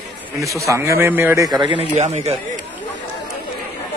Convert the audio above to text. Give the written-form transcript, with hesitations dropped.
මිනිස්සු සංයමයෙන් මේ වැඩේ කරගෙන ගියා මේක.